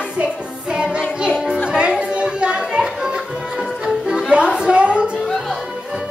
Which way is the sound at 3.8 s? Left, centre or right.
Right.